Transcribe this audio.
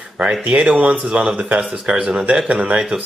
Right, the Eight of Wands is one of the fastest cards in the deck, and the Knight of